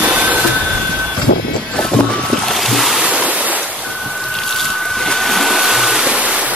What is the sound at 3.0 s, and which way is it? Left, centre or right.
Stream, right.